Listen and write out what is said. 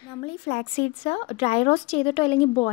നമ്മൾ ഈ flax seeds dry roast ചെയ്തിട്ടോ അല്ലെങ്കിൽ